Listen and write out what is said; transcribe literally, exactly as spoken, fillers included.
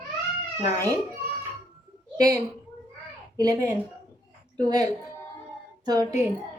nine ten eleven twelve thirteen.